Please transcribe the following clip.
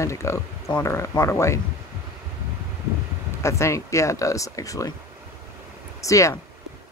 Atlantic Waterway. I think. Yeah, it does, actually. So, yeah.